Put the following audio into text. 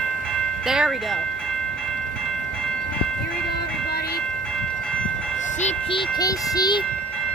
There we go. Here we go, everybody. CPKC.